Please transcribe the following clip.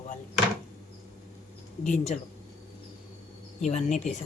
గింజలు ఇవన్నీ తీసే.